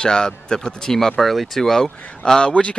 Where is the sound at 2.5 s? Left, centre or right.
Left.